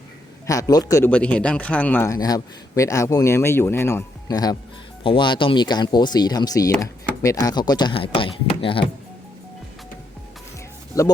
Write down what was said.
หากรถเกิดอุบัติเหตุด้านข้างมานะครับ เม็ดอาร์คพวกนี้ไม่อยู่แน่นอนนะครับ เพราะว่าต้องมีการโป๊สีทำสีนะ เม็ดอาร์คเขาก็จะหายไปนะครับ ระบบ